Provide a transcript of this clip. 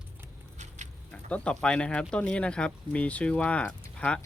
ต้นต่อไปนะครับต้นนี้นะครับมีชื่อว่าพระ